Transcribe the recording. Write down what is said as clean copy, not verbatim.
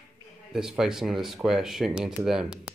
This facing of the square shooting into them.